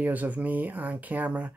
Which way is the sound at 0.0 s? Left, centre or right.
Centre.